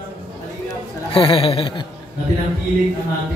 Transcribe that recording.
Kalingap sa lahat na tinangkilik ang ating